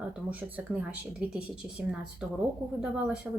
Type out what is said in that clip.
Тому що це книга ще 2017 року видавалася.